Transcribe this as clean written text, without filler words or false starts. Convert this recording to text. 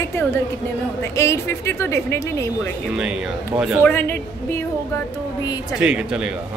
देखते हैं उधर कितने में होता है। 850 तो डेफिनेटली नहीं बोलेंगे। नहीं यार, बहुत ज़्यादा। 400 भी होगा तो भी चलेगा। ठीक है, चलेगा।